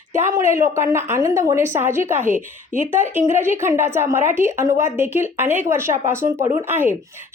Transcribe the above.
त्यामुळे लोकांना आनंद होणे साहजिक आहे. इतर इंग्रजी खंडाचा मराठी अनुवाद देखील अनेक वर्षापासून पडून आहे.